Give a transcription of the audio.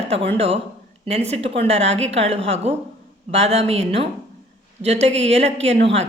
ತಗೊಂಡು ನೆನೆಸಿಟ್ಟುಕೊಂಡ ರಾಗಿ ಕಾಳು ಹಾಗೂ ಬಾದಾಮಿಯನ್ನು ಜೊತೆಗೆ ಏಲಕ್ಕಿಯನ್ನು ಹಾಕಿ.